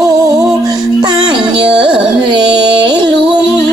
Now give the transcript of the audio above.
Ta nhớ Huế luôn.